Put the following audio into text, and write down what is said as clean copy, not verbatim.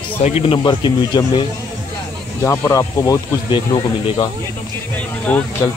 Second number के museum में, जहां पर आपको बहुत कुछ देखने को मिलेगा। तो चल।